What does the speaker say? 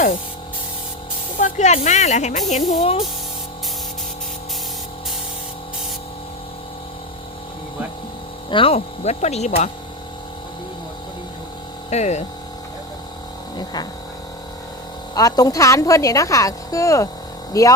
อ บ่เคลื่อนมาแล้วให้มันเห็นหุง พอดีเบิด เอ้าเบิดพอดีบ่ พอดีหมดพอดีหมด เออ นี่ค่ะตรงฐานเพิ่นเนี่ยนะคะคือ เดี๋ยว